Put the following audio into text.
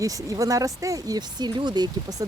І вона росте, і всі люди, які посадили.